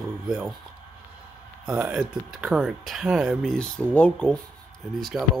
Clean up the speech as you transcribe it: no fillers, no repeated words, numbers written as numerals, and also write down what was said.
At the current time, he's the local, and he's got all